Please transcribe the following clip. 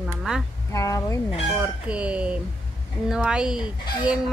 Mamá. Ah, bueno. Porque no hay quien.